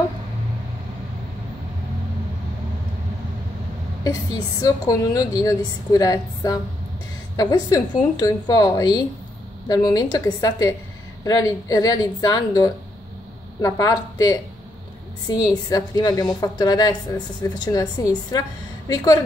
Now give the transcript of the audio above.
E fisso con un nodino di sicurezza. Da questo punto in poi, dal momento che state realizzando la parte sinistra, prima abbiamo fatto la destra, adesso state facendo la sinistra, ricordate.